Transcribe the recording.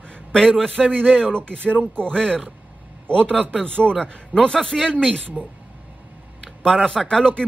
Pero ese video lo quisieron coger otras personas, no sé si él mismo, para sacar lo que